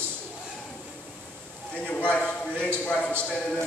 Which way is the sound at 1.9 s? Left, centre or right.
Left.